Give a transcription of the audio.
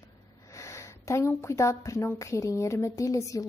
Tenham cuidado para não caírem em armadilhas e